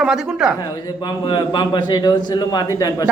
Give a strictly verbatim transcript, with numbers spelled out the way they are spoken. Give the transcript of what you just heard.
মাদি কোনটা? হ্যাঁ, ওই যে বাম বাম পাশে এটা হচ্ছিল মাদি, ডান পাশে।